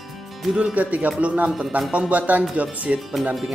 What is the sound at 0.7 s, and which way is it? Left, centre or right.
Speech, right.